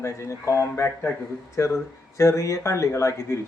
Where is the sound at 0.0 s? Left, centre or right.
Left.